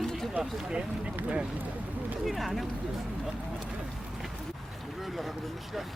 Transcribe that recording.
확인을 안 하고. 목요일 날 하게 되면 시간이.